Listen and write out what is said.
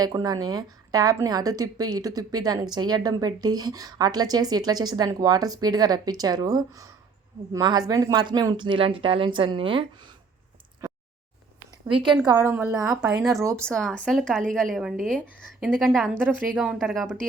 లేకుండానే ట్యాప్ని అటు తిప్పి ఇటు తిప్పి దానికి చెయ్యడ్డం పెట్టి అట్లా చేసి ఇట్లా చేసి దానికి వాటర్ స్పీడ్గా రప్పించారు. మా హస్బెండ్కి మాత్రమే ఉంటుంది ఇలాంటి టాలెంట్స్ అన్నీ. వీకెండ్ కావడం వల్ల పైన రోప్స్ అస్సలు ఖాళీగా లేవండి. ఎందుకంటే అందరూ ఫ్రీగా ఉంటారు కాబట్టి.